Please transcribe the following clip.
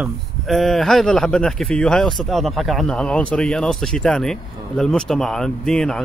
هذا اللي حبينا نحكي فيه. هاي قصة آدم حكى عنها عن العنصرية، أنا قصة شيء ثاني للمجتمع، عن الدين، عن.